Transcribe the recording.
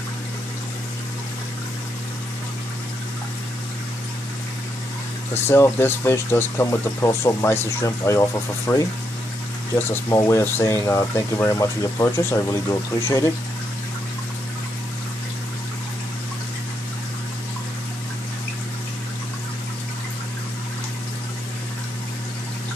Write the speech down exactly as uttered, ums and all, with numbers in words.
The sale of this fish does come with the pearl salt mysis shrimp I offer for free. Just a small way of saying uh, thank you very much for your purchase. I really do appreciate it.